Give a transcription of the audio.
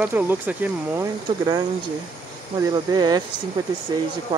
Electrolux aqui é muito grande. Modelo DF56 de